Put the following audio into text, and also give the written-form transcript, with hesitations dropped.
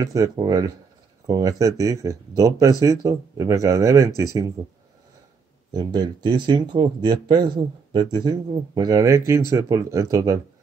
Con este ticket. 2 pesitos y me gané 25. Invertí 5, 10 pesos, 25, me gané 15 por el total.